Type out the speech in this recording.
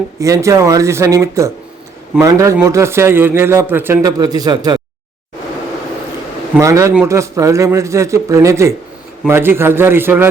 यांच्या वाढदिवसानिमित्त मानराज मोटर्सच्या योजनेला प्रचंड प्रतिसाद. मानराज मोटर्स प्रायव्हेट लिमिटेडचे प्रणेते माजी खासदार ईश्वरलाल.